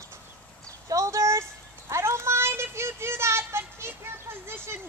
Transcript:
Shoulders. I don't mind if you do that, but keep your position.